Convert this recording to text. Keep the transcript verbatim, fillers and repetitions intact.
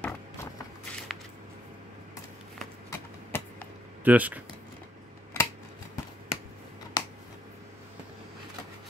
Disc.